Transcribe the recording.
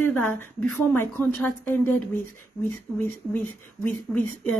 That before my contract ended with.